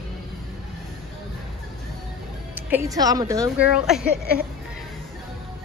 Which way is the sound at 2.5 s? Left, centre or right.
Centre.